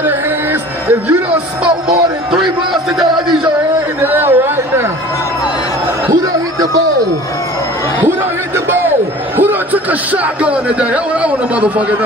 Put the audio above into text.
Hands. If you don't smoke more than 3 blunts today, I need your hand in the air right now. Who done hit the bowl? Who done hit the bowl? Who done took a shotgun today? That's what I want to motherfucking know.